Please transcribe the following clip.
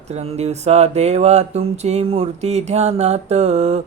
रात्रंदिवसा देवा तुमची मूर्ती ध्यानात.